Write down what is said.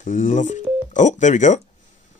Lovely. Oh, there we go.